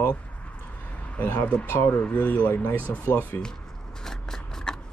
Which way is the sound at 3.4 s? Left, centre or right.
Centre.